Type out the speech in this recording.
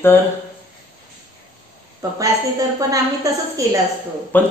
तर? पप्पा असते तर पण आम्ही तसंच केलं असतो. पण.